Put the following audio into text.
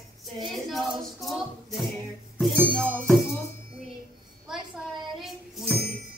Is no school. There is no school. We like sledding. We.